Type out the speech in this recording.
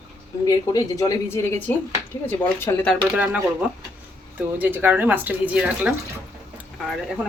বের করে যে জলে ভিজিয়ে রেখেছি, ঠিক আছে, বরফ ছাড়লে তারপরে তো রান্না করব, তো যে কারণে মাছটা ভিজিয়ে রাখলাম। আর এখন।